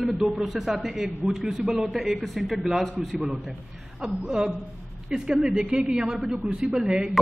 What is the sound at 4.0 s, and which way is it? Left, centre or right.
Speech, centre.